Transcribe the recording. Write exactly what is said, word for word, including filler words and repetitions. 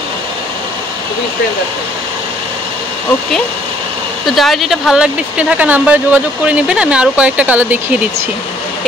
খুবই স্ট্যান্ডার্ড। ওকে, তো যার যেটা ভালো লাগবে স্ক্রিনে থাকা নাম্বারে যোগাযোগ করে নেবেন। আমি আরও কয়েকটা কালার দেখিয়ে দিচ্ছি।